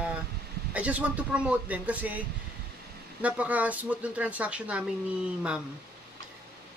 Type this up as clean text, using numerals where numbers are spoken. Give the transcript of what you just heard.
I just want to promote them kasi napaka-smooth ng transaction namin ni ma'am.